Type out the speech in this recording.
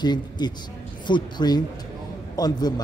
Its footprint on the map.